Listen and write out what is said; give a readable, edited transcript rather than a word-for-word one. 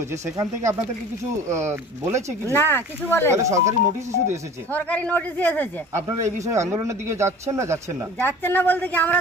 যে সেখান থেকে আপনাদেরকে কিছু বলেছে কিছু? না, কিছু বলে। তাহলে সরকারি নোটিশ শুধু এসেছে? সরকারি নোটিশ এসেছে। আপনারা এই বিষয়ে আন্দোলনের দিকে যাচ্ছেন না যাচ্ছেন না? যাচ্ছেন না বলতে কি, আমরা।